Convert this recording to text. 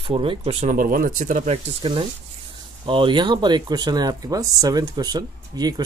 4 में question number 1 अच्छी तरह प्रैक्टिस करना है। और यहाँ पर एक क्वेश्चन है आपके पास, 7th question, ये।